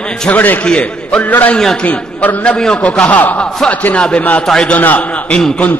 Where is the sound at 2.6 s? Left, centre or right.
Centre.